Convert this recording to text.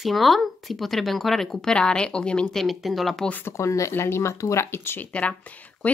Si potrebbe ancora recuperare, ovviamente mettendolo a posto con la limatura eccetera.